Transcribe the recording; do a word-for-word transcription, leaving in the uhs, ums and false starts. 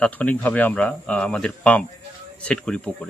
তাৎক্ষণিকভাবে আমরা আহ, আমাদের পাম্প সেট করি পুকুরে।